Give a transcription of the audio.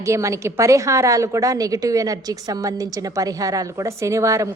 అలాగే మనకి పరిహారాలు కూడా నెగిటివ్ ఎనర్జీకి సంబంధించిన పరిహారాలు కూడా శనివారం.